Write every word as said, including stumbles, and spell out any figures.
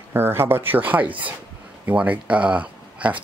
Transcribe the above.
Or how about your height? You wanna, uh, have